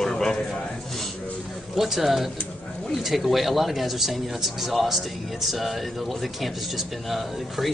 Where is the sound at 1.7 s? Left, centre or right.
Centre.